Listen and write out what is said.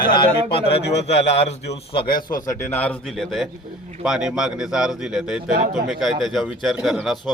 आणि आम्ही 15 दिवस झाला अर्ज देऊन सगळ्या सोसायटीने अर्ज दिलेत आहे, पाणी मागणीचा अर्ज दिलेत आहे, तरी तुम्ही काय त्याच्यावर विचार करणार.